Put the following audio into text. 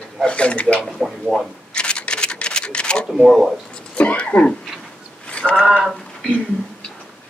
Halftime you're down 21. How demoralizing is that?